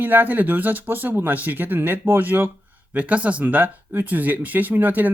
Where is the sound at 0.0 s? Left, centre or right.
Right.